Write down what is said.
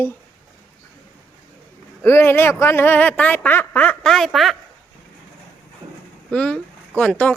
ให้แล้วก่อน เฮ้ย ตายปะ ปะ ตายปะ ก่อนต้อง